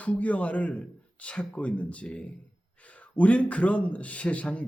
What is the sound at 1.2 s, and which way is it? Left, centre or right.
Speech, left.